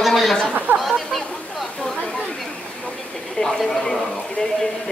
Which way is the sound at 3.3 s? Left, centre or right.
Centre.